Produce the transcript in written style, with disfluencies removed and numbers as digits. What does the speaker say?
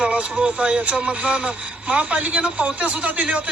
लढा सुरू होता. याच्यामधनं महापालिकेनं पावत्या सुद्धा दिल्या होत्या.